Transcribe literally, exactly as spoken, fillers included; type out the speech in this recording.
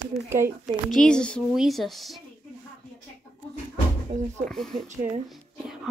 There's a gate thing. Jesus Louises. There's a football pitch here. Yeah.